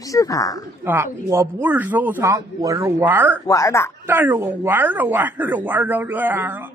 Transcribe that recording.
是吧？啊，我不是收藏，我是玩儿。玩的。但是我玩着玩着玩成这样了。